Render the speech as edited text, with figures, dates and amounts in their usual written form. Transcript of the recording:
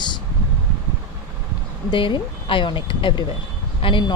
There in ionic everywhere, and in